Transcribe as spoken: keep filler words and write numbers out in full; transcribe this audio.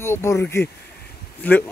Porque le-